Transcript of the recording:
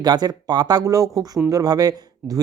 গাছের পাতাগুলোও খুব সুন্দরভাবে ধুয়ে।